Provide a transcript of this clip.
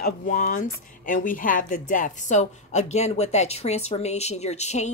Of Wands, and we have the Death. So again, with that transformation, you're changing.